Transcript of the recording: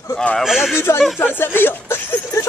All right, you trying to set me up.